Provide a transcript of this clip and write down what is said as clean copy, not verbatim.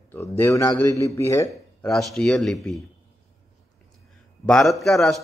तो देवनागरी लिपि है राष्ट्रीय लिपि। भारत का।